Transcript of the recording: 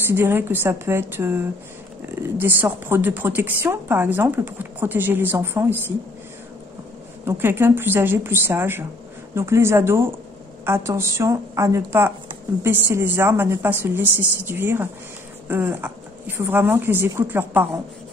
Considérer que ça peut être des sorts de protection, par exemple, pour protéger les enfants ici. Donc, quelqu'un de plus âgé, plus sage. Donc, les ados, attention à ne pas baisser les armes, à ne pas se laisser séduire. Il faut vraiment qu'ils écoutent leurs parents.